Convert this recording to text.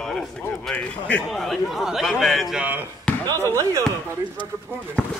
That's a good lay. My bad, y'all. That was a layup.